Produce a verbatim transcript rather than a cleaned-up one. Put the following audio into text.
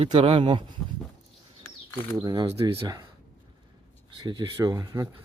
Витираємо забруднення. Ось дивіться, скільки всього. Ну,